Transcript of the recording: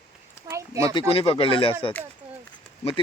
मग ती कोणी पकडलेली असतात? मग ती.